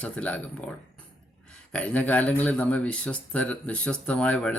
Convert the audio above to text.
കഷ്ടത്തിലാകുമ്പോൾ, കഴിഞ്ഞ കാലങ്ങളിൽ നമ്മെ വിശ്വസ്തമായി വഴി.